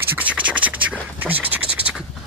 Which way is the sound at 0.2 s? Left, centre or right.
Right.